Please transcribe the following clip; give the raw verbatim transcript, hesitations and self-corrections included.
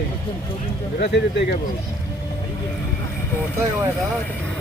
रसे देते का भाऊ? होतोय.